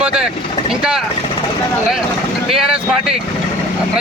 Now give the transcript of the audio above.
ఇంకా TRS party.